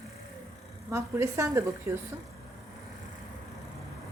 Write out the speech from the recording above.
Makbule sen de bakıyorsun.